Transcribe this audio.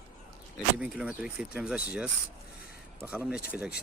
50.000 kilometrelik filtremizi açacağız. Bakalım ne çıkacak.